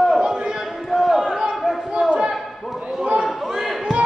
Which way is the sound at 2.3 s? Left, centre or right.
Centre.